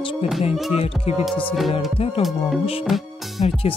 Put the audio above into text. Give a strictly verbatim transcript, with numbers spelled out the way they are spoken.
Beden Giyer gibi dizilerde rol almış ve herkes.